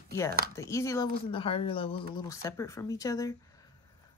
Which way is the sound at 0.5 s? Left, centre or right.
Centre.